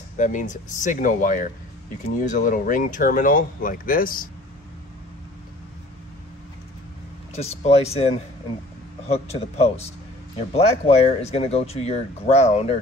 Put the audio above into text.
That means signal wire. You can use a little ring terminal like this to splice in and hook to the post. Your black wire is going to go to your ground or